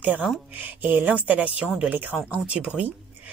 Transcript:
Terrain et l'installation de l'écran anti-bruit.